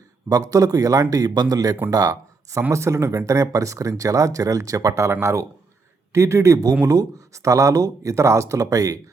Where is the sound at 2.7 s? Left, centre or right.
Right.